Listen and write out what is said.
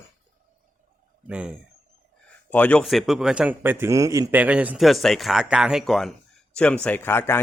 นี่ พอยกเสร็จปุ๊บก็ช่างไปถึงอินแปลงก็จะเชื่อมใส่ขากลางให้ก่อน เชื่อมใส่ขากลาง